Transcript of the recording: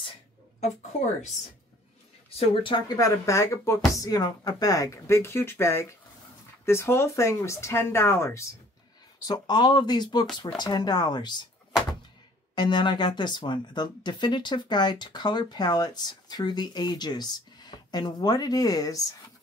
Of course. So we're talking about a bag of books, you know, a bag, a big, huge bag. This whole thing was $10. So all of these books were $10. And then I got this one, The Definitive Guide to Color Palettes Through the Ages. And what it is,